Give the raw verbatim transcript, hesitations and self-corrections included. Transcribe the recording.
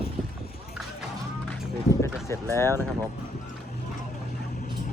เวทีก็จะเสร็จแล้วนะครับผม